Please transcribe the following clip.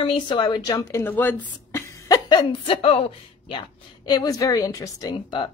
Me, so I would jump in the woods. And so, yeah, it was very interesting, but.